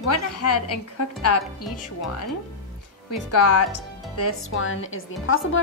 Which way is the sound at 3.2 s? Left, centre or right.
Left.